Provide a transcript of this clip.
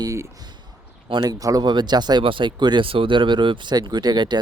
অনেক ভালোভাবে যাচাই বাছাই করে সৌদি আরবের ওয়েবসাইট ঘুটে ঘাটে।